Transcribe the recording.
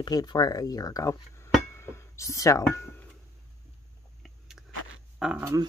Paid for it a year ago. So,